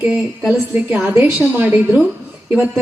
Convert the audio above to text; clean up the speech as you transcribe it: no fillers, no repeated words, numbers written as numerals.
ಕಲಿಸ್ಲಿಕ್ಕೆ ಆದೇಶ ಮಾಡಿದ್ರು. ಇವತ್ತು.